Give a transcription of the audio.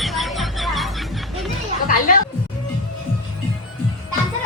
तो खाल्लं.